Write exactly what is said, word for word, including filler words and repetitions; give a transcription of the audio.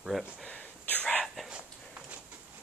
Rip. Drat.